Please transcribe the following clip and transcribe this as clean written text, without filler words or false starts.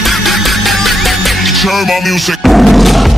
Turn my music.